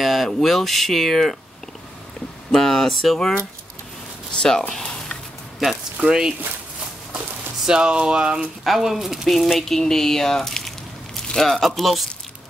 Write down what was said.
Wilshire silver. So that's great. So I will be making the upload.